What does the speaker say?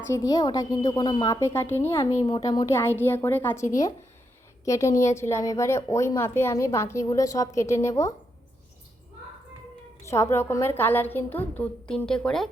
কাঁচি দিয়ে, ওটা কিন্তু কোনো মাপে কাটিনি, আমি মোটামুটি আইডিয়া করে কাঁচি দিয়ে কেটে নিয়েছিলাম। এবারে ওই মাপে আমি বাকিগুলো সব কেটে নেব। সব রকমের কালার কিন্তু দু তিনটে করে।